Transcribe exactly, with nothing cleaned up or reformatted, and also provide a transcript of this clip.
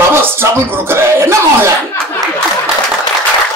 Hours trouble கொடுக்குற என்ன மோகன்?